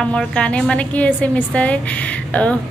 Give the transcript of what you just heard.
কামৰ কাৰণে মানে কি হৈছে, মিষ্টাৰে।